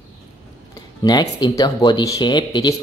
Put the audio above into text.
Next, in terms of body shape, it is